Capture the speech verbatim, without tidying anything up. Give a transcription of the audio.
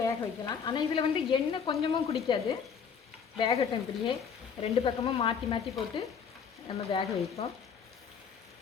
வேக வைக்கலாம். ஆனால் இதில் வந்து எண்ணெய் கொஞ்சமும் குடிக்காது. வேகட்டும் இப்படியே ரெண்டு பக்கமும் மாற்றி மாற்றி போட்டு நம்ம வேக வைப்போம்.